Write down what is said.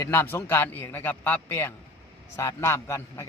ล่นน้ำสงกรานต์อีกนะครับป้าแป้ง สาดน้ำกันนะ